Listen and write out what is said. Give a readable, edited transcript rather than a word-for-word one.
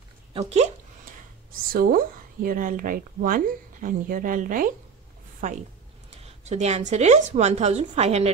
Okay, so here I'll write 1 and here I'll write 5. So the answer is 1500.